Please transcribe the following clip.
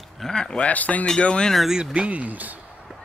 All right, last thing to go in are these beans.